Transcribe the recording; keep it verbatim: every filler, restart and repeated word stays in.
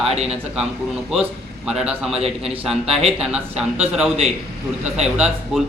आड येण्याचं काम करू नकोस. मराठा समाज या ठिकाणी शांत आहे, त्यांना शांतच राहू दे. तूर्तासा एवढाच बोलतो.